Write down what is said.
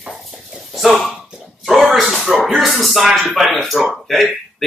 So, thrower versus thrower. Here are some signs you're fighting a thrower, okay?